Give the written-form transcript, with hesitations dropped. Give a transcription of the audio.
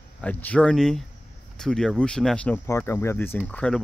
A journey to the Arusha National Park, and we have these incredible